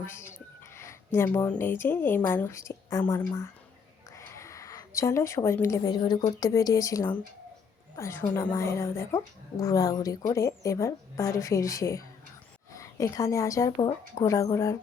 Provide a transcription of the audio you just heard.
যেমন এই যে এই মানুষটি আমার মা। চলো সবাই মিলে বের করতে বেরিয়েছিলাম, আর সোনা মায়েরাও দেখো ঘোরাঘুরি করে এবার বাড়ি ফিরছে। এখানে আসার পর ঘোরার।